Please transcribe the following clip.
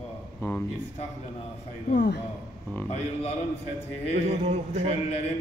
Amin. İftah lena hayral bab. Hayırların fethi, şerlerin.